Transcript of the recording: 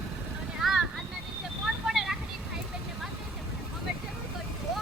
અને આ આજના દિવસે કોણ કોણે રાખડી ભાઈ બહેનને બાંધે છે, મને કોમેન્ટ જરૂર કરજો.